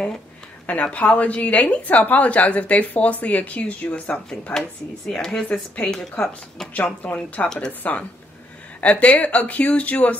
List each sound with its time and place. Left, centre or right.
0.7 s a woman's voice: left
4.6 s speech: centre
5.8 s a woman's voice: left
6.8 s a woman's voice: left